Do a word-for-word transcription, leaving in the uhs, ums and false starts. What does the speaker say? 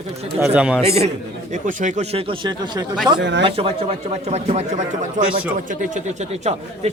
তাজা মাছ। একুশশো একুশশো একুশশো একুশশো একুশশো বাইশশো বাইশশো বাইশশো বাইশশো বাইশশো বাইশশো বাইশশো বাইশশো বাইশশো বাইশশো তেইশশো তেইশশো তেইশশো।